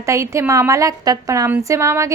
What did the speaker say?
आता इथे मामा लागतात, पण आमचे मामा.